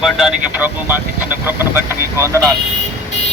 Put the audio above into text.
పడడానికి ప్రభు మాకు ఇచ్చిన కృపను బట్టి మీకు వందనాలు.